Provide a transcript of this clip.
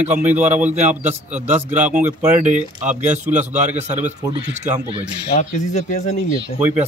Company द्वारा बोलते हैं आप 10 ग्राहकों के पर डे आप गैस चूल्हा सुधार के सर्विस फोटो खींच के हमको भेजेंगे। आप किसी से पैसे नहीं लेते? कोई पैसा।